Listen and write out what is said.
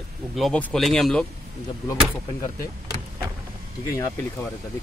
वो glove box खोलेंगे हम लोग, जब glow box open करते हैं, ठीक है, यहाँ पे लिखा हुआ रहता है।